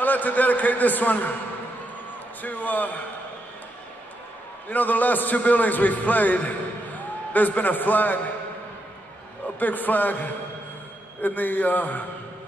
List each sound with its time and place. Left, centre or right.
0.0 s a man's voice: left
2.4 s a man's voice: left
4.6 s a man's voice: left
9.6 s a man's voice: left